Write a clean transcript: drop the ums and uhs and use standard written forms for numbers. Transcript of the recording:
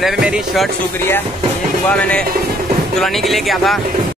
मेरी शर्ट सूख रही है, ये सुबह मैंने धुलाने के लिए गया था।